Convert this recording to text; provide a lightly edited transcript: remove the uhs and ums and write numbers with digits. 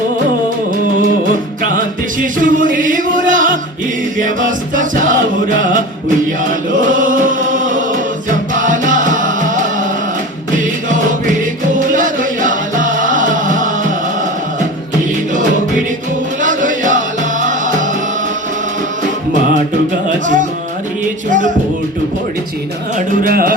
క్రాంతి శిశువు నీవురా, ఈ వ్యవస్థ చావురా. ఉయ్యాలో జంపాలా, ఈ దోపిడి కూల దొయ్యాలా, ఈ దోపిడి కూల దొయ్యాలా. మాటుగా మారీచుడు పోటు పొడిచినాడురా.